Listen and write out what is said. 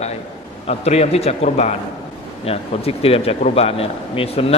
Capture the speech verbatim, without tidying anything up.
เตรียมที่จะกุรบาน เนี่ยคนที่เตรียมจะกุรบานเนี่ยมีสุนนะ